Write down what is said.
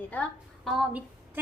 밑에.